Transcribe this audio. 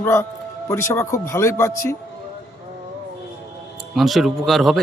আমরা পরিষেবা খুব ভালোই পাচ্ছি। মানুষের উপকার হবে।